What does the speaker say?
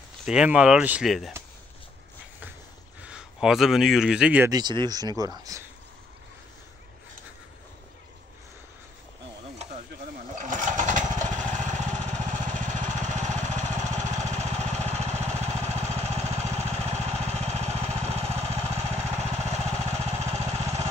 Bemalol ishlaydi. Hozir buni yurgizib, yerda ichida yurishini ko'ramiz.